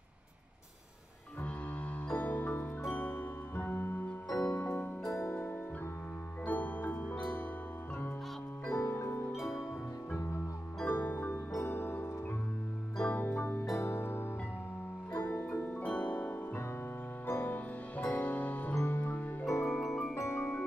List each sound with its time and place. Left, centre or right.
2.1 s music: left
4.3 s music: left
8.6 s music: left
9.4 s music: centre
10.9 s music: left
13.7 s music: left
15.5 s music: left
19.4 s music: left
19.7 s music: centre
20.2 s music: left